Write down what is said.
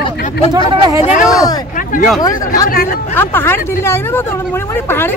वो थोड़ा थोड़ा है जानो। हम पहाड़ी दिल्ली आई ना तो थोड़ा मोड़ी मोड़ी पहाड़ी।